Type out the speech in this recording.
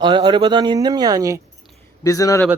Arabadan indim yani. Bizim araba.